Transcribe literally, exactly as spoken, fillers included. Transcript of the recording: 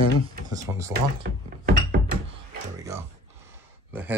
In. This one's locked. There we go. The head.